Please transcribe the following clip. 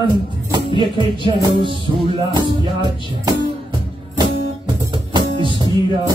Riecheggiano sulla spiaggia, ispira.